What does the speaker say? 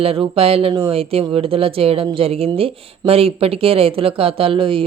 రూపాయలను అయితే విడుదల చేయడం జరిగింది. మరి ఇప్పటికే రైతుల ఖాతాల్లో ఈ